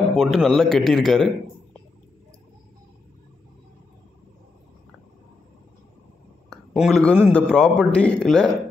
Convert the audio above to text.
போட்டு நல்லா கட்டியிருக்காரு. உங்களுக்கு வந்து இந்த ப்ராப்பர்ட்டியில்.